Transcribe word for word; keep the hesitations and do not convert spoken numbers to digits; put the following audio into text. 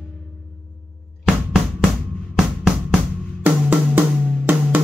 (no speech)